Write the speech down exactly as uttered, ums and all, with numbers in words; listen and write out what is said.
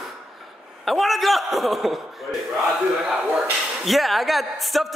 I wanna go! Wait, bro, dude, I got work. Yeah, I got stuff to